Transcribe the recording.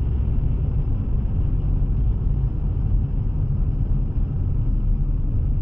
(no speech)